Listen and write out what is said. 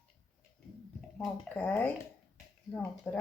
Ok, dobra.